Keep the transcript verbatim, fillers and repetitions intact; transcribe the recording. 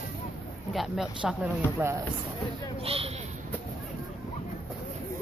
You got milk chocolate on your gloves.